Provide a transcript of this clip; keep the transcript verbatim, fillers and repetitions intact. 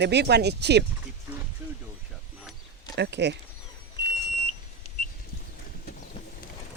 The big one is cheap. Keep two, two doors shut now. Okay.